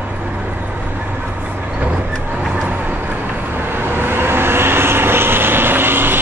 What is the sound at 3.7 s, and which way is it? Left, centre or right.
Vehicle, right.